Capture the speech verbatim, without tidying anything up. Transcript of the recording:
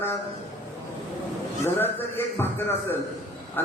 घरात जर एक भाकर असेल.